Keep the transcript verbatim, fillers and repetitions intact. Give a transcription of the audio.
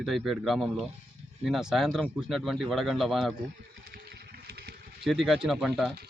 సీతాయిపేట గ్రామంలో నిన్న సాయంత్రం కురిసినటువంటి వడగండ్ల వానకు చేతికొచ్చిన పంట.